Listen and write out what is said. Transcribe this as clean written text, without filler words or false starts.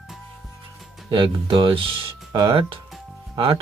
1 10 8, 8।